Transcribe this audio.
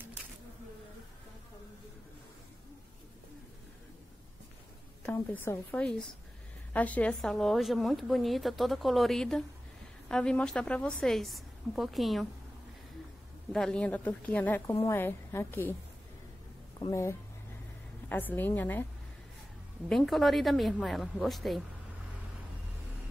Então, pessoal, foi isso. Achei essa loja muito bonita, toda colorida. Aí eu vim mostrar pra vocês um pouquinho da linha da Turquia, né? Como é aqui. Como é as linhas, né? Bem colorida mesmo ela. Gostei.